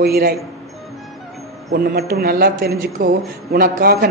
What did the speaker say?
போகிறாய். ஒன்று மட்டும் நல்லா தெரிஞ்சுக்கோ, உனக்காக.